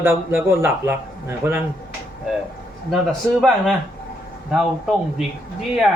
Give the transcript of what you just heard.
เราก็หลับละนะเพราะนั้น เราจะซื้อบ้างนะ เราต้องหลีกเลี่ยง